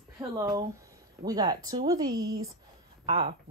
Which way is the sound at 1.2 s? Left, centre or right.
Centre.